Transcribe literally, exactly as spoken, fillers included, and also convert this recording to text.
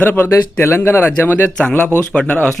आंध्र प्रदेश, तेलंगणा राज्यामध्ये चांगला पाऊस पडणार असल्याचे.